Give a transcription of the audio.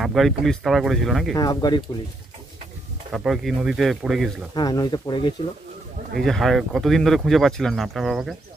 আবগারি পুলিশ তাড়া করেছিল নাকি? হ্যাঁ, আবগারির পুলিশ। তারপর কি নদীতে পড়ে গেছিল? হ্যাঁ, নদীতে পড়ে গেছিলো। এই যে কতদিন ধরে খুঁজে পাচ্ছিলেন না আপনার বাবাকে?